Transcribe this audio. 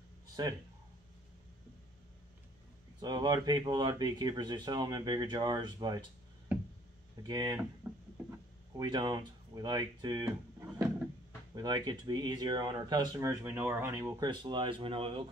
Setting. So a lot of people, a lot of beekeepers, they sell them in bigger jars, but again, we don't. We like it to be easier on our customers. We know our honey will crystallize. We know it will